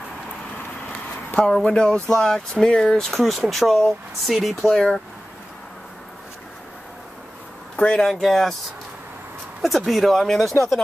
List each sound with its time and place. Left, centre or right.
1.5 s speech: centre
4.6 s speech: centre
7.7 s speech: centre
9.6 s speech: centre